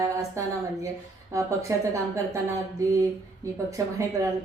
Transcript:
असताना म्हणजे पक्षाचं काम करताना अगदी निपक्षपणे.